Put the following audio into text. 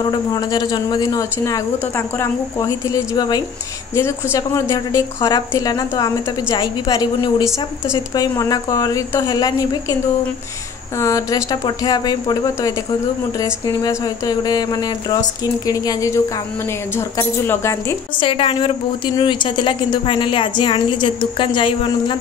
ଗୋଟେ ଭଣଜାର ଜନ୍ମଦିନ ଅଛି ନା ଆଗକୁ, ତ ତାଙ୍କର ଆମକୁ କହିଥିଲେ ଯିବା ପାଇଁ। ଯେହେତୁ ଖୁସି ବାପାଙ୍କର ଦେହଟା ଟିକେ ଖରାପ ଥିଲା ନା, ତ ଆମେ ତ ଏବେ ଯାଇ ବି ପାରିବୁନି ଓଡ଼ିଶା, ତ ସେଥିପାଇଁ ମନା କରି ତ ହେଲାନି ବି, କିନ୍ତୁ ଡ୍ରେସ୍ଟା ପଠାଇବା ପାଇଁ ପଡ଼ିବ। ତ ଏ ଦେଖନ୍ତୁ, ମୁଁ ଡ୍ରେସ୍ କିଣିବା ସହିତ ଏ ଗୋଟେ ମାନେ ଡ୍ର ସ୍କିନ୍ କିଣିକି ଆଣିଛି, ଯେଉଁ ମାନେ ଝରକାରେ ଯେଉଁ ଲଗାନ୍ତି, ସେଇଟା ଆଣିବାର ବହୁତ ଦିନରୁ ଇଚ୍ଛା ଥିଲା, କିନ୍ତୁ ଫାଇନାଲି ଆଜି ଆଣିଲି, ଯେହେତୁ ଦୋକାନ ଯାଇପାରୁନଥିଲା।